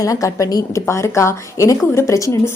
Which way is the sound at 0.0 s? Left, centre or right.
Left.